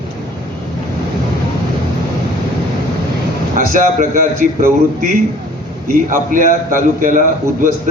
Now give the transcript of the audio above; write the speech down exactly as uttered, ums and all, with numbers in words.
अशा प्रकारची प्रवृत्ती ही आपल्या तालुक्याला उद्ध्वस्त.